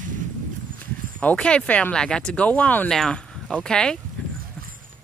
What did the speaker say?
Okay, family, I got to go on now, okay?